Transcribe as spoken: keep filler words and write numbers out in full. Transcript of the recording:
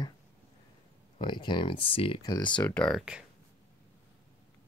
Well, you can't even see it 'cause it's so dark.